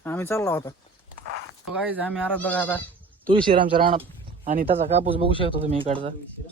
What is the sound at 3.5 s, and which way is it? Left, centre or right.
Speech, centre.